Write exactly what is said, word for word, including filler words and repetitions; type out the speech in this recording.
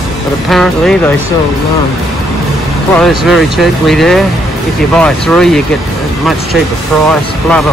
But apparently they sell um, clothes very cheaply there. If you buy three, you get a much cheaper price, blah, blah.